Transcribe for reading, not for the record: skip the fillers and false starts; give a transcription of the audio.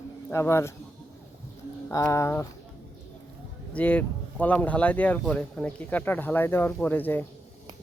আবার যে কলাম ঢালাই দেওয়ার পরে, মানে কিকারটা ঢালাই দেওয়ার পরে যে।